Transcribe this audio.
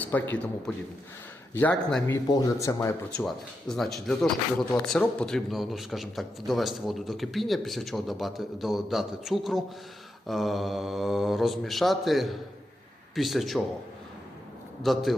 Безпеки і тому подібне. Як, на мій погляд, це має працювати? Значить, для того, щоб приготувати сироп, потрібно, ну, скажімо так, довести воду до кипіння, після чого додати цукру, розмішати, після чого дати.